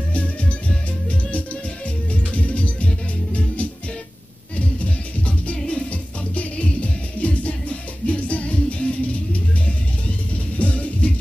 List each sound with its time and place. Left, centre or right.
0.1 s music: left
2.3 s music: left